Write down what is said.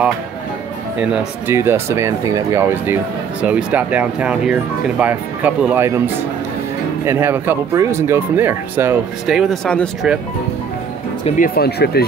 And do the Savannah thing that we always do. So we stopped downtown here, gonna buy a couple little items and have a couple brews and go from there. So stay with us on this trip. It's gonna be a fun trip as